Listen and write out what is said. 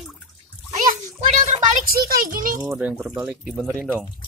Ayah, kok ada yang terbalik sih kayak gini? Oh, ada yang terbalik, dibenerin dong.